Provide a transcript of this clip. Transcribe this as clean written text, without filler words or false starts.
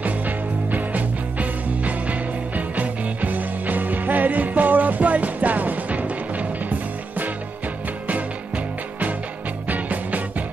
Heading for a breakdown.